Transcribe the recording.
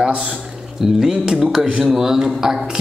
Link do Kanji no Ano aqui.